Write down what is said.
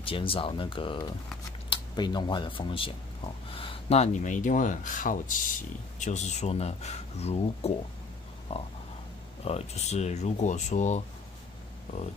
减少那个被弄坏的风险哦。那你们一定会很好奇，就是说呢，如果就是如果说。